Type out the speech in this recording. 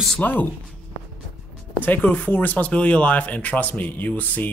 Slow. Take full responsibility of your life and trust me, you will see